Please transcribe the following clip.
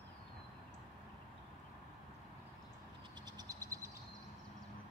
(no speech)